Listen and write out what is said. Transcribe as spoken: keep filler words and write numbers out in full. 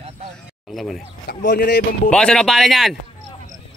Ang naman eh. Takbo nyo na ibang butas. Boss, ano pala niyan?